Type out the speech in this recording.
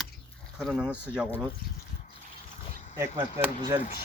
Fırınınız sıcak olur. Ekmekler güzel pişer.